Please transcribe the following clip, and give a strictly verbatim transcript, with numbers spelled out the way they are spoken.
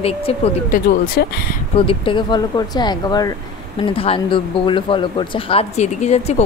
দেখছে প্রদীপটা জ্বলছে, প্রদীপটাকে ফলো করছে, একবার মানে ধান দুব্বগুলো ফলো করছে, হাত যেদিকে যাচ্ছে।